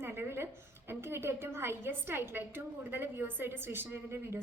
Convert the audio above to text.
നിലവിൽ എനിക്ക് കിട്ടിയ ഏറ്റവും ഹയസ്റ്റ് ആയിട്ടുള്ള, ഏറ്റവും കൂടുതൽ വ്യൂവേഴ്സ് ആയിട്ട് ശ്രീകൃഷ്ണ ജയന്തിന്റെ വീഡിയോസ്.